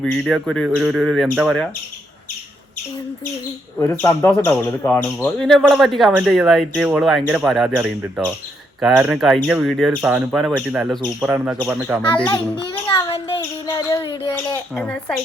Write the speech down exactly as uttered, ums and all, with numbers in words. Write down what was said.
വീഡിയോക്ക് ഒരു ഒരു ഒരു ഒരു എന്താ പറയാ, ഒരു സന്തോഷം ഉണ്ടാവുള്ളൂ ഇത് കാണുമ്പോൾ. പിന്നെ ഇവളെ പറ്റി കമന്റ് ചെയ്തതായിട്ട് ഓള് ഭയങ്കര പരാതി അറിയുന്നുണ്ട് കേട്ടോ. കാരണം കഴിഞ്ഞ വീഡിയോയിൽ സാനുപ്പാനെ പറ്റി നല്ല സൂപ്പറാണെന്നൊക്കെ പറഞ്ഞ് കമന്റ് ചെയ്തിരുന്നു. ഇന്ത്യയിലും കമന്റ് ചെയ്തിന് ഒരു വീഡിയോയില്.